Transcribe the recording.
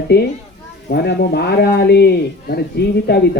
మనము మారాలి, మన జీవిత విధానం.